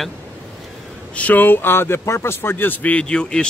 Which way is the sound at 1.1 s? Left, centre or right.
Left.